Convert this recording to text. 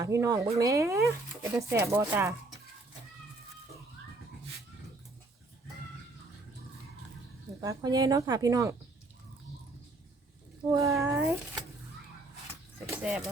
พี่น้องเบิ่งแหน่เป็นตาแซ่บบ่จ้า ปลาข้อใหญ่เนาะค่ะพี่น้อง ว้าย แซ่บๆ